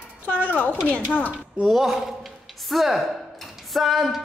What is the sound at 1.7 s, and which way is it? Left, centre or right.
Speech, centre.